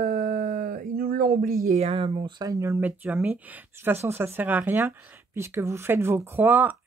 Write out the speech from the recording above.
Ils nous l'ont oublié, hein. Bon, ça, ils ne le mettent jamais. De toute façon, ça sert à rien puisque vous faites vos croix.